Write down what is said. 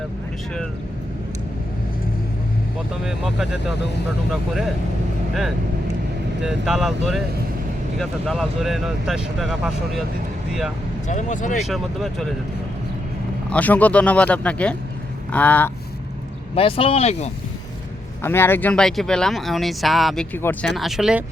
পুলিশের প্রথমে মক্কা যেতে হবে, উমরা টুমরা করে, হ্যাঁ, যে দালাল ধরে, ঠিক আছে, দালাল ধরে 400 টাকা 500 রিয়াল দিয়া পুলিশের মাধ্যমে চলে যেতে হবে। অসংখ্য ধন্যবাদ আপনাকে। ভাই আসসালামু আলাইকুম। আমি আরেকজন ভাইকে পেলাম, উনি চা বিক্রি করছেন। আসলে।